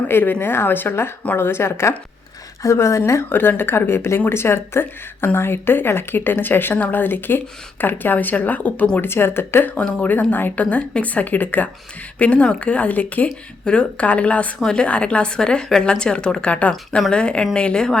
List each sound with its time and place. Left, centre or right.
0.1 s a woman's voice: left; by 17.9 s centre